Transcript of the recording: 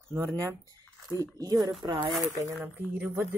എന്ന് പറഞ്ഞാൽ ഈ ഒരു പ്രായമായി കഴിഞ്ഞാൽ നമുക്ക് 20.